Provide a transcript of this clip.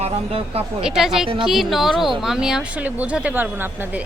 আরামদায়ক কাপড়, এটা যে কি নরম আমি আসলে বোঝাতে পারবো না আপনাদের।